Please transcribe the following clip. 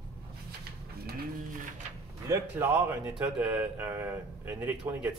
Le chlore a un électronégativité.